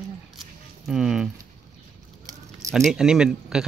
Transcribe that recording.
อันนี้เป็นค